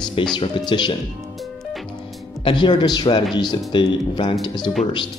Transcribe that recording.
Spaced repetition. And here are the strategies that they ranked as the worst.